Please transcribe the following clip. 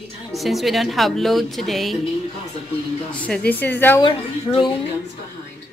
Since we don't have load today. So this is our room.